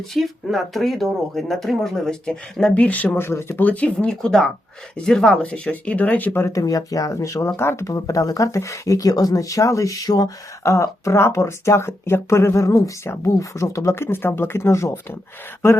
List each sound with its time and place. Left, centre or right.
0.1 s speech: centre
2.8 s speech: centre
6.4 s speech: left
7.9 s speech: left